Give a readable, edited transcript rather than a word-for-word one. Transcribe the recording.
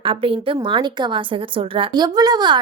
அப்படின்ட்டு மாணிக்க வாசகர் சொல்றார். எவ்வளவு